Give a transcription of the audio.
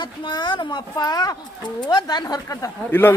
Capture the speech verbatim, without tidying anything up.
ಆತ್ಮ ನಮ್ಮಪ್ಪ ಓ ದನ ಹರ್ಕಂತ. ಇಲ್ಲೊಂದು.